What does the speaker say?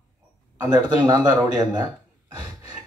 அந்த இடத்துல நான் தான் ரவுடியாக இருந்தேன்.